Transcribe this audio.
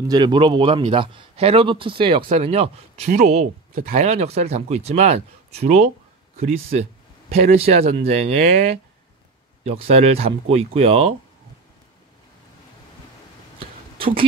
문제를 물어보곤 합니다. 헤로도투스의 역사는요, 주로 다양한 역사를 담고 있지만 주로 그리스, 페르시아 전쟁의 역사를 담고 있고요.